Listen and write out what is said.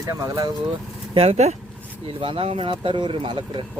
ಮಗಲಾಗದು. ಏನಂತ? ಇಲ್ಲಿ ಬಂದಾಗ ಹತ್ತಾರ ಇವ್ರಿ ಮಾಲಕ್ರ.